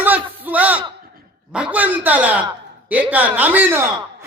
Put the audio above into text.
सर्वस्व भगवंताला एका नामेनं.